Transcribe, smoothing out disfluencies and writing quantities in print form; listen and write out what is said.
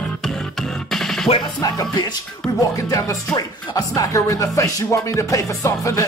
When I smack a bitch, we walking down the street. I smack her in the face, she want me to pay for something that